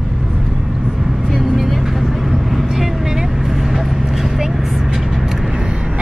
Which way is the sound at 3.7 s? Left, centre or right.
Centre.